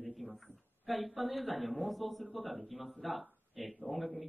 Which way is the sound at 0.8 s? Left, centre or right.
Centre.